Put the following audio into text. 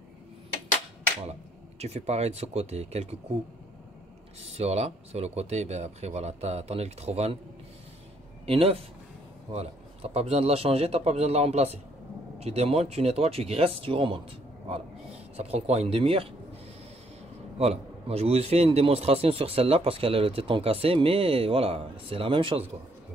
Voilà. Tu fais pareil de ce côté, quelques coups sur là, sur le côté, ben après voilà, t'as ton électrovanne est neuf. Voilà. T'as pas besoin de la changer, t'as pas besoin de la remplacer. Tu démontes, tu nettoies, tu graisses, tu remontes. Voilà. Ça prend quoi, une demi-heure? Voilà. Moi, je vous fais une démonstration sur celle-là parce qu'elle a le téton cassé, mais voilà, c'est la même chose quoi.